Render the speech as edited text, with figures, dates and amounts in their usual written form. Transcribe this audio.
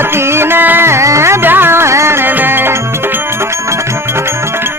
ने ब्यावण ने।